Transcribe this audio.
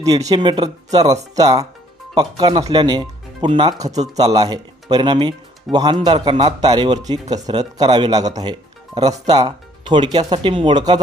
150 मीटरचा रस्ता पक्का नसल्याने पुन्हा खचत चालला आहे. परिणामी वाहनधारकांना तारेवरची कसरत करावी लागत आहे. रस्ता थोडक्यासाठी मोडका.